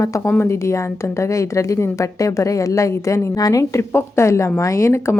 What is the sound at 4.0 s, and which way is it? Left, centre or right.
A woman's voice, left.